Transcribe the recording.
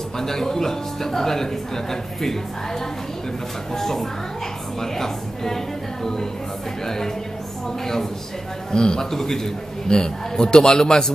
Sepanjang itulah setiap bulan lah kita akan fail, kita mendapat kosong markah untuk KPI working hours, waktu bekerja. Ya. Untuk makluman.